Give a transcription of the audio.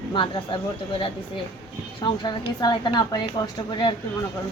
মাদ্রাসায় ভর্তি করে দিছে। সংসার কি চালাইতে না পারে কষ্ট করে আর কি মনে করেন।